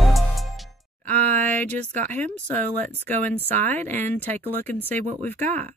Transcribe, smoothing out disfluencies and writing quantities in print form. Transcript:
I just got him, so let's go inside and take a look and see what we've got.